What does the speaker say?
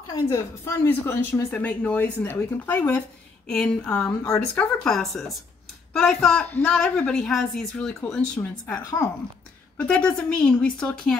Kinds of fun musical instruments that make noise and that we can play with in our Discover classes. But I thought not everybody has these really cool instruments at home. But that doesn't mean we still can't